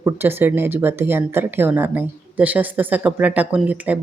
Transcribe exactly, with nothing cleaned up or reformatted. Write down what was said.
पुढच्या साईडने अजिबातही अंतर ठेवणार नाही. जशाच तसा कपडा टाकून घेतला आहे.